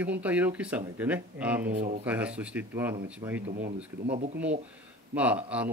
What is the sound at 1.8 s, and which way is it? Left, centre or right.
Speech, right.